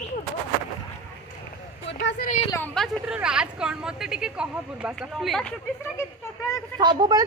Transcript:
ପୂର୍ବାସର ଏ ଲମ୍ବା ଚୁଟିର ରାଜ କଣ, ମତେ ଟିକେ କହ ପୂର୍ବାସା, ପ୍ଲିଜ। ସବୁବେଳେ।